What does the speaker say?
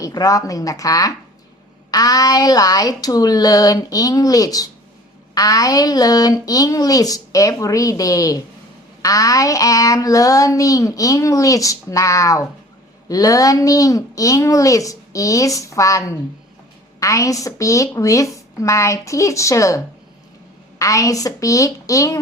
อีกรอบหนึ่งนะคะ I like to learn English. I learn English every day. I am learning English now. Learning English is fun. I speak with my teacher. I speak.